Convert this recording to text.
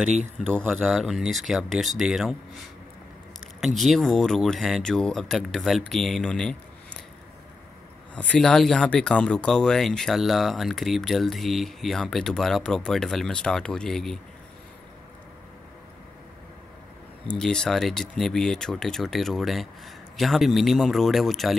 2019 के अपडेट्स दे रहा हूँ। ये वो रोड हैं जो अब तक डेवलप किए हैं इन्होंने। फ़िलहाल यहाँ पे काम रुका हुआ है, इंशाल्लाह अनकरीब जल्द ही यहाँ पे दोबारा proper development start हो जाएगी। ये सारे जितने भी ये छोटे छोटे रोड हैं, यहाँ पे मिनिमम रोड है वो 40।